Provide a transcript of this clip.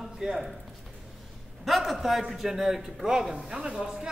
Não quero. Data Type Generic Program é um negócio que é